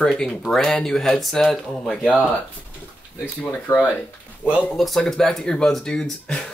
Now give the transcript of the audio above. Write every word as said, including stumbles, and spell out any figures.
Freaking brand new headset. Oh my god. Makes me want to cry. Well, it looks like it's back to earbuds, dudes.